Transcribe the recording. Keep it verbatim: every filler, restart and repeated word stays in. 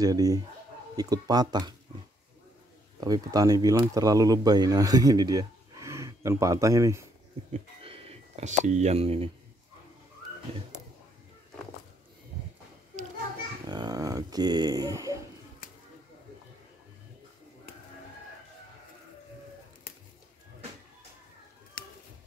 Jadi ikut patah. Tapi petani bilang terlalu lebay. Nah, ini dia. Kan patah ini. Kasian ini. Ya. Oke.